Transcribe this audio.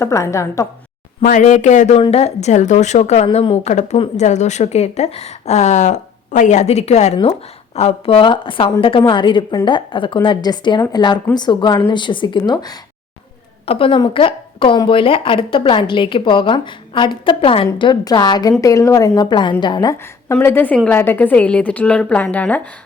Plant ആണ് കേട്ടോ. മഴയൊക്കെ ആയതുകൊണ്ട് ജലദോഷമൊക്കെ വന്ന് മൂക്കടപ്പും ജലദോഷമൊക്കെ ആയിട്ട് വയ്യാതിരിക്കുമായിരുന്നു. അപ്പോൾ സൗണ്ടൊക്കെ മാറിയിരിപ്പുണ്ട്, അതൊക്കെ ഒന്ന് അഡ്ജസ്റ്റ് ചെയ്യണം. എല്ലാവർക്കും സുഖമാണെന്ന് വിശ്വസിക്കുന്നു. അപ്പോൾ നമുക്ക് കോംബോയിലെ അടുത്ത പ്ലാന്റിലേക്ക് പോകാം. അടുത്ത plant dragon tail എന്ന് പറയുന്ന പ്ലാന്റ് ആണ്. നമ്മളിത് സിംഗിളായിട്ടൊക്കെ സെയിൽ ചെയ്തിട്ടുള്ളൊരു പ്ലാന്റ് ആണ്.